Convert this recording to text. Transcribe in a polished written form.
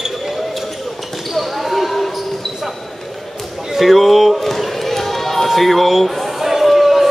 Pasivo. Pasivo.